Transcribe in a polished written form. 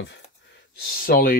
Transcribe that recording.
Solid.